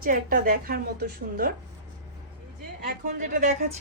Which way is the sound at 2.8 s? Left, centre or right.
Right.